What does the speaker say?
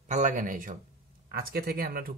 ভাল লাগে না এইসব। আজকে থেকে আমরা।